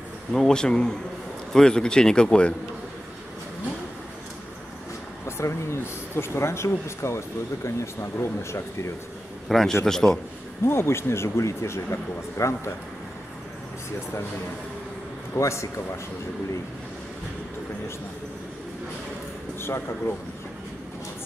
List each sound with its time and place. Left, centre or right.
0.3 s speech: centre
5.2 s speech: left
9.5 s a man's voice: centre
10.6 s speech: left
15.3 s speech: left
19.6 s speech: left